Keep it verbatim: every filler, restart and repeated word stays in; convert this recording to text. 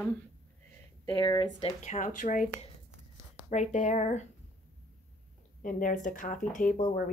There's the couch right, right there. And there's the coffee table where we